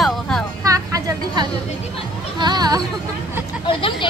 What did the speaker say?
हाँ, हाँ। खा, खा, जल्दी खा, जल्दी। हाँ। एकदम।